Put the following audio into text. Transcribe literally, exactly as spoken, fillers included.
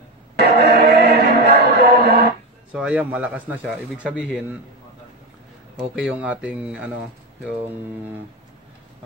So ayan, malakas na siya. Ibig sabihin, okay yung ating ano, yung.